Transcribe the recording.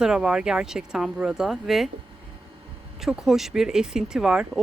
Var gerçekten burada ve çok hoş bir esinti var.